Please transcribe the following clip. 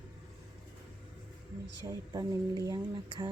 ไม่ใช่ปลานิลเลี้ยงนะคะ